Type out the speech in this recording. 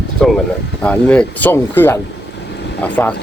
ส่งกันนะ เลขส่งคือกัน ฝาก